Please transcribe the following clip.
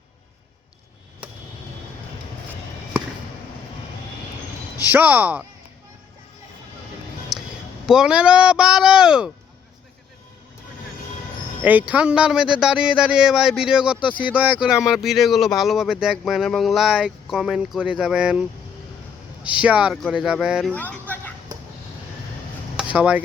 Shot. 15-12। এই ঠান্ডার মধ্যে দাঁড়িয়ে দাঁড়িয়ে ভাই ভিডিও করতেছি, দয়া করে আমার ভিডিওগুলো ভালোভাবে দেখবেন এবং লাইক কমেন্ট করে যাবেন, শেয়ার করে যাবেন সবাই।